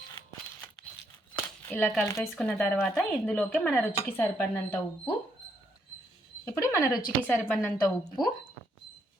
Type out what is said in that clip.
ఇలా కలిపేసుకున్న తర్వాత ఇందులోకి మన రుచికి సరిపడినంత ఉప్పు. ఇప్పుడు మన రుచికి సరిపడినంత ఉప్పు.